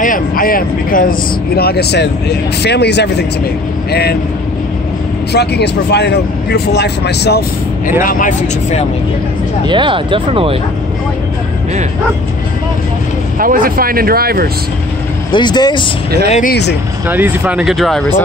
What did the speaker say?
I am, because, you know, like I said, family is everything to me. And trucking has provided a beautiful life for myself and not my future family. Yeah, definitely. Yeah. How is it finding drivers? These days, it ain't easy. Not easy finding good drivers, huh?